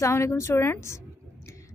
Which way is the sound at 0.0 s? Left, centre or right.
Left.